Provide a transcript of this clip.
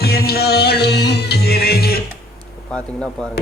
பார்த்தீங்கன்னா பாருங்கள்.